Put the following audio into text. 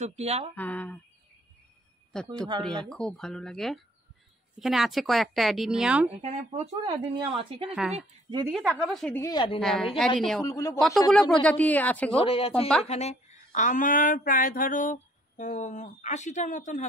দত্তপ্রিয়া। হ্যাঁ, দত্তপ্রিয়া খুব ভালো লাগে। এখানে আছে কয়েকটা অ্যাডিনিয়াম। এখানে প্রচুর অ্যাডিনিয়াম আছে। এখানে তুমি যেদিকে তাকাবে সেদিকেই অ্যাডিনিয়াম। এই যে ফুলগুলো কতগুলো প্রজাতি আছে গো পম্পা? এখানে আমার প্রায় ধরো 80টার মতন।